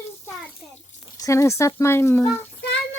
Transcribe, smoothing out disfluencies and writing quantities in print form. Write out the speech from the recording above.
Zaten. Seni ıslatmayayım mı? Baksana.